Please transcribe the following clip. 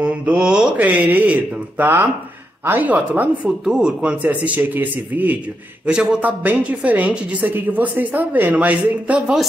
Querido, tá? Aí, ó, lá no futuro, quando você assistir aqui esse vídeo, eu já vou estar bem diferente disso aqui que você está vendo. Mas então